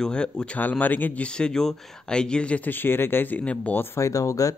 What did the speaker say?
जो है उछाल मारेंगे, जिससे जो IGL जैसे शेयर है गाइस इन्हें बहुत फ़ायदा होगा।